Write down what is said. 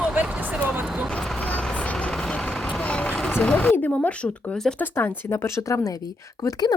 Верхню Сироватку. Сьогодні йдемо маршруткою з автостанції на Першотравневій. Квитки на